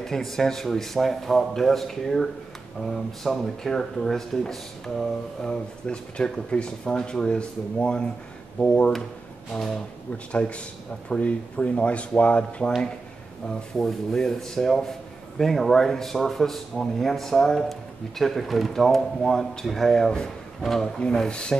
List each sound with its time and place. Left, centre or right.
0.0 s a man's voice: centre; by 8.9 s left
9.5 s a man's voice: centre
10.1 s speech: left
13.8 s a man's voice: centre
21.3 s speech: centre